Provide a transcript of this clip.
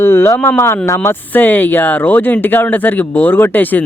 Hello మామ నమస్తే. ఇక రోజు ఇంటికాడ ఉండేసరికి బోర్ కొట్టేసింది.